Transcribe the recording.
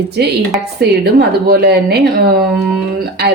ഈ സീഡും അതുപോലെ തന്നെ.